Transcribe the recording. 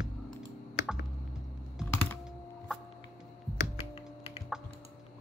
(no speech)